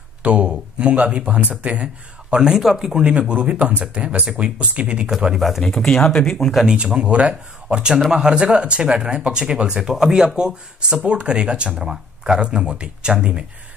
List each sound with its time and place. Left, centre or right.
0.2 s speech: right
2.3 s speech: centre
3.0 s speech: right
5.6 s speech: centre
6.6 s speech: centre